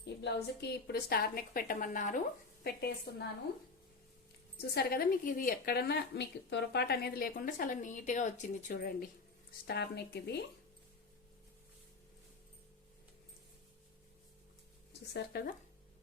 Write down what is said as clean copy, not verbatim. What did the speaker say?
ఈ బ్లౌజ్కి ఇప్పుడు స్టార్ నెక్ పెట్టమన్నారు, పెట్టేస్తున్నాను. చూసారు కదా, మీకు ఇది ఎక్కడన్నా మీకు పొరపాటు అనేది లేకుండా చాలా నీట్గా వచ్చింది చూడండి. స్టార్ నెక్ ఇది చూసారు కదా.